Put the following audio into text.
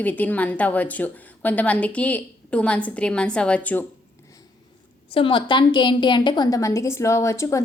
With in month అవ్వచ్చు, కొంతమందికి 2 months 3 months అవ్వచ్చు. సో మొత్తానికి ఏంటి అంటే కొంతమందికి స్లో అవ్వచ్చు.